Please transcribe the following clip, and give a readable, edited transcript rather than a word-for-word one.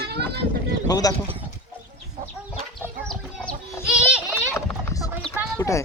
बघू, दाखव. कुठं आहे?